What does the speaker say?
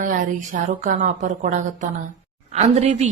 ಯಾರಿಗ್ ಶಾರುಖ್ ಖಾನ್ ಆಫರ್ ಕೊಡಾಕತ್ತಾನ. ಅಂದ್ರ ಇದು.